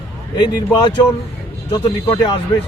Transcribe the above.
এই নির্বাচন যত নিকটে আসবে।